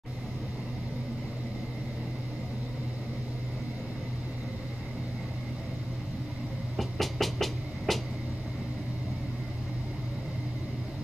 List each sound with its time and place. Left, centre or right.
6.8 s vehicle: centre